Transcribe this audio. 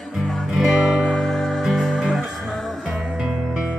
Cross my heart.